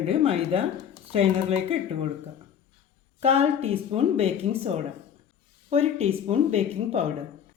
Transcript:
മൈദ സ്ട്രെയിനറിലേക്ക് ഇട്ട് കൊടുക്കുക. 1/4 teaspoon baking soda, 1 teaspoon baking powder.